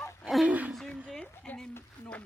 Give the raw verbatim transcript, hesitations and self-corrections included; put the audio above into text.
And then zoomed in and then normal.